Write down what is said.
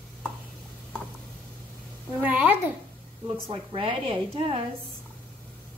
Red? Looks like red, yeah, it does.